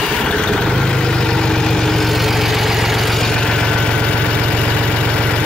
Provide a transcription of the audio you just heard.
(no speech)